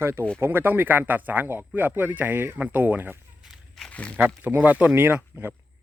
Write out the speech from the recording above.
ค่อยโต ผมก็ต้องมีการตัดสางออกเพื่อที่จะให้มันโตนะครับ ครับ สมมติว่าต้นนี้เนาะนะครับ